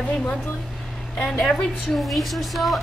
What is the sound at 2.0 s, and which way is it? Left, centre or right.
Speech, centre.